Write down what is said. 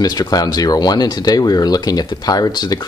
Mr. Clown 01, and today we are looking at the Pirates of the